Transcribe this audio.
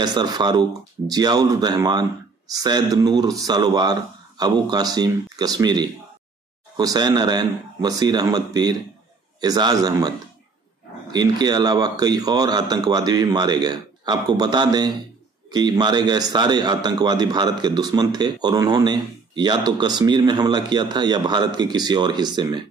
कैसर फारूक, जियाउर रहमान, सैद नूर सालोबार, अबू कासिम कश्मीरी, हुसैन अरैन, वसीर अहमद पीर, एजाज अहमद। इनके अलावा कई और आतंकवादी भी मारे गए। आपको बता दें कि मारे गए सारे आतंकवादी भारत के दुश्मन थे और उन्होंने या तो कश्मीर में हमला किया था या भारत के किसी और हिस्से में।